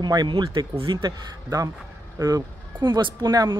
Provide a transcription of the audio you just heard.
Mai multe cuvinte, dar cum vă spuneam, nu.